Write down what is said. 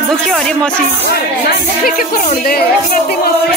दुखी हो रही मौसी। ना दुखी क्यों करोड़ दे, इकलौती मौसी।